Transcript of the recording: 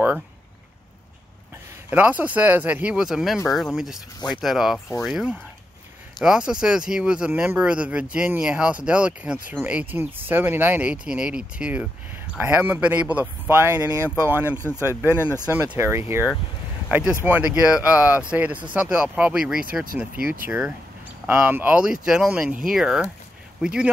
It also says that he was a member, let me just wipe that off for you. It also says he was a member of the Virginia House of Delegates from 1879 to 1882. I haven't been able to find any info on him since I've been in the cemetery here. I just wanted to say this is something I'll probably research in the future. All these gentlemen here, we do know.